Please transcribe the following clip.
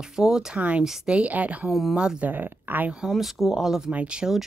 Full-time stay-at-home mother. I homeschool all of my children.